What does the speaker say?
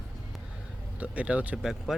তো এটা হচ্ছে ব্যাক পার্ট।